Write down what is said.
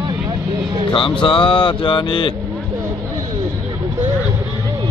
Kom så, Johnny.